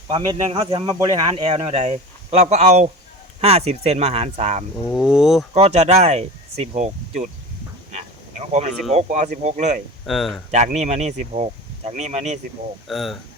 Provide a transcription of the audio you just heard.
ว่าเม็ดหนึ่งเขาจะมาบริหารแอลแนวใดเราก็เอา50เซนมาหาร3 โอ้ ก็จะได้16จุดนะของผมนี่16ผมเอา16เลย เออ จากนี่มานี่16จากนี่มานี่16 เออ